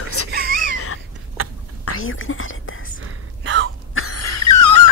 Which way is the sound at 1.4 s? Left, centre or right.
Right.